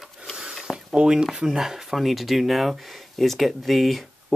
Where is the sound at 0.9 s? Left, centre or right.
Right; by 4.0 s centre.